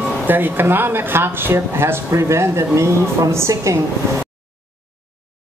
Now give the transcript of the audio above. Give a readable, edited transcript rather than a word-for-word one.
The economic hardship has prevented me from seeking.